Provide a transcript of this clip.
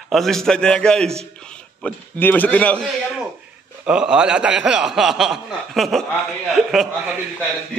Assistant niya yan, guys. Di ba siya tinawag? Oh, Kaya, baka sabihin di tayo.